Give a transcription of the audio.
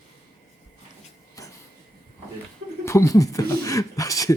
봅니다. 다시.